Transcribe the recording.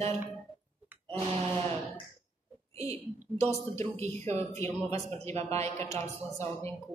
I dosta drugih filmova, Smrdljiva bajka, Charleston za Ognjenku.